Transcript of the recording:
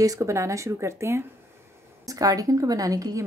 इसको बनाना शुरू करते हैं। इस कार्डिगन को बनाने के लिए।